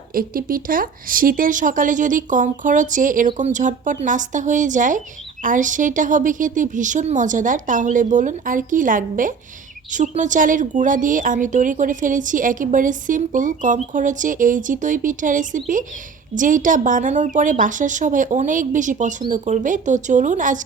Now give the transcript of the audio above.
একটি পিঠা। শীতের সকালে যদি কম খরচে এরকম ঝটপট নাস্তা হয়ে যায় আর সেটা হবে খেতে ভীষণ মজাদার, তাহলে বলুন আর কি লাগবে। শুকনো চালের গুঁড়া দিয়ে আমি তৈরি করে ফেলেছি একেবারে সিম্পল কম খরচে এই চিতই পিঠা রেসিপি, যেইটা বানানোর পরে বাসার সবাই অনেক বেশি পছন্দ করবে। তো চলুন আজ।